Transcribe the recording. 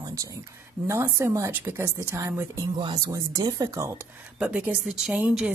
Not so much because the time with Ingwaz was difficult, but because the changes